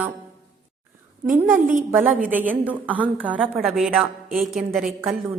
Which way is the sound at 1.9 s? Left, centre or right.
Centre.